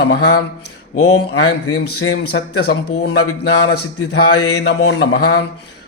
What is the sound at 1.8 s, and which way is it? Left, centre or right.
Speech, left.